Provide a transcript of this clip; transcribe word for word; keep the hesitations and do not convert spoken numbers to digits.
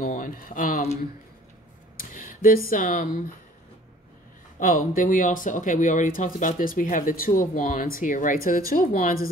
On. Um, this, um, oh, then we also, okay, we already talked about this. We have the Two of Wands here, right? So the Two of Wands is